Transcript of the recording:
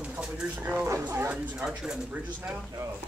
A couple years ago is they are using archery on the bridges now. Oh.